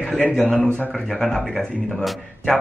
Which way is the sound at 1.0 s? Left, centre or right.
Centre.